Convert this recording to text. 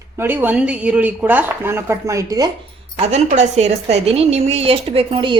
ನೋಡಿ, ಒಂದು ಈರುಳ್ಳಿ ಕೂಡ ನಾನು ಕಟ್ ಮಾಡಿಟ್ಟಿದ್ದೆ, ಅದನ್ನು ಕೂಡ ಸೇರಿಸ್ತಾ ಇದ್ದೀನಿ. ನಿಮಗೆ ಎಷ್ಟು ಬೇಕು ನೋಡಿ.